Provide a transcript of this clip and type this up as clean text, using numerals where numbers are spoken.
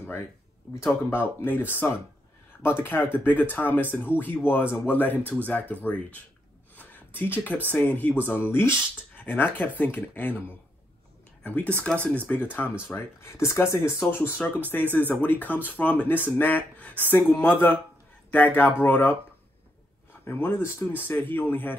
Right? We talking about Native Son, about the character Bigger Thomas and who he was and what led him to his act of rage. Teacher kept saying he was unleashed, and I kept thinking animal. And we discussing this Bigger Thomas, right? Discussing his social circumstances and what he comes from and this and that. Single mother, that got brought up. And one of the students said he only had